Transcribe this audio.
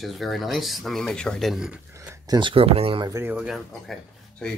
Which is very nice. Let me make sure I didn't screw up anything in my video again. Okay, so you